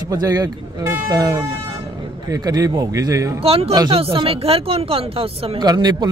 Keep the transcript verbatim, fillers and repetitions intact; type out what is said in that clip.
बजे के, के करीब होगी जी। कौन कौन था उस समय? घर कौन कौन था उस समय? करनी।